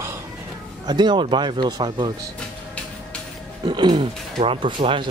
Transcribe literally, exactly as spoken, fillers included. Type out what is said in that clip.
I think I would buy it if it was five bucks. Romper Flash.